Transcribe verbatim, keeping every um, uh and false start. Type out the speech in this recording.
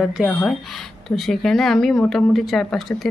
দেওয়া হয়। তো সেখানে আমি মোটামুটি চার পাঁচটা।